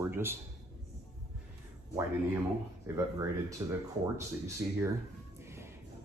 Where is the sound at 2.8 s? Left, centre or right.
Centre.